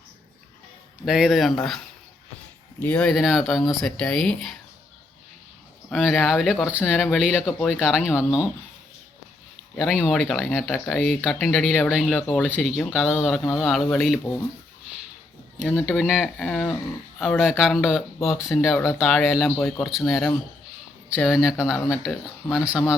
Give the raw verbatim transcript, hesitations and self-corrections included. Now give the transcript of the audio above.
ദേ ഇത് കണ്ട, ലിയോ ഇതിനകത്ത് അങ്ങ് സെറ്റായി. ആ, രാവിലെ കുറച്ച് നേരം വെളിയിലൊക്കെ പോയി കറങ്ങി വന്നു. ഇറങ്ങി ഓടിക്കളയും കേട്ടോ. ക- ഈ കട്ടിന്റെ അടിയിൽ എവിടെയെങ്കിലുമൊക്കെ ഒളിച്ചിരിക്കും. കതക് തുറക്കണതും ആൾ വെളിയിൽ പോകും. എന്നിട്ട് പിന്നെ ആ, അവിടെ കറണ്ട് ബോക്സിന്റെ അവിടെ താഴെയെല്ലാം പോയി കുറച്ച് നേരം ചെകഞ്ഞൊക്കെ നടന്നിട്ട് മനസ്സമാ.